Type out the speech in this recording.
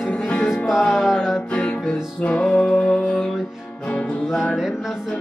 Si me dices para ti que soy, no dudaré en hacer.